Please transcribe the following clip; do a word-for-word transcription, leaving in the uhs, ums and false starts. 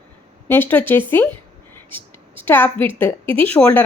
Next వచ్చేసి strap width, ఇది shoulder.